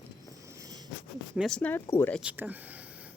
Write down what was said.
Мясная курочка.